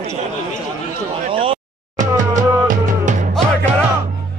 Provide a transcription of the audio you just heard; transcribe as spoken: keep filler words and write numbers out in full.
Alcalá.